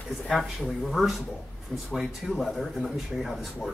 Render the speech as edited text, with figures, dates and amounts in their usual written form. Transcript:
Is actually reversible from suede to leather, and let me show you how this works.